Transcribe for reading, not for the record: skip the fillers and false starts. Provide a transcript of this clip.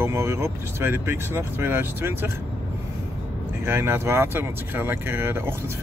Komen alweer op. Het is tweede Pinksterdag 2020. Ik rijd naar het water, want ik ga lekker de ochtend.